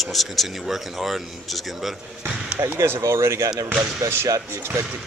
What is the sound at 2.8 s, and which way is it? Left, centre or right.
Speech, right.